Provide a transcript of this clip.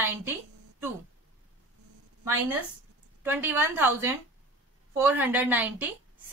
92 minus 21,496।